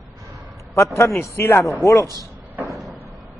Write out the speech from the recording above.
પથ્થરની શિલાનો ગોળો છે.